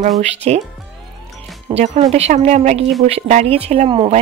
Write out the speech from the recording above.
আমরা বসছি। যখন ওদের সামনে আমরা গিয়ে বসে দাঁড়িয়েছিলাম, মোবাইল।